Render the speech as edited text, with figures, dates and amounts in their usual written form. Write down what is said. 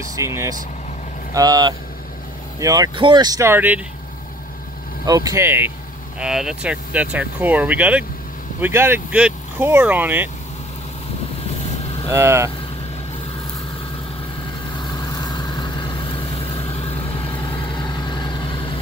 Seen this. You know, our core started okay. That's our core. We got a good core on it.